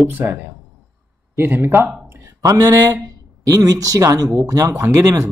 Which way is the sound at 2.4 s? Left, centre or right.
Right.